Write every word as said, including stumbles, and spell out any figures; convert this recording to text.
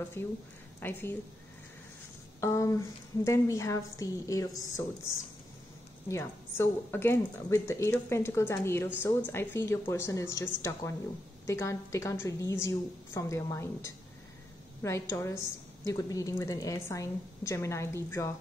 Of you, I feel. Um, then we have the Eight of Swords. Yeah, so again, with the Eight of Pentacles and the Eight of Swords, I feel your person is just stuck on you. They can't, they can't release you from their mind, right, Taurus? You could be dealing with an air sign, Gemini, Libra.